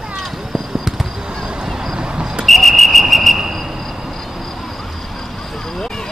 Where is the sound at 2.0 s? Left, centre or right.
Right.